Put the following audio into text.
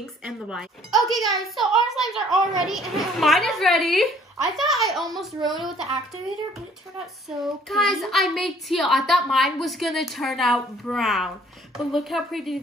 And the white. Okay, guys, so our slimes are all ready. And mine is ready. I thought I almost ruined it with the activator, but it turned out so pretty. Guys, I made teal. I thought mine was going to turn out brown. But look how pretty.